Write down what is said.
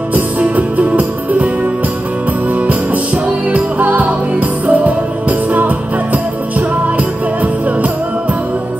To see through clear. I show you how it's so. It's not a death, try your best to hold.